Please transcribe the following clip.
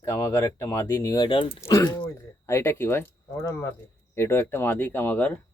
কামাগার একটা মাদি, new adult. আর এটা কি ভাই? ওটা মাদি। এটাও একটা মাদি কামাগার।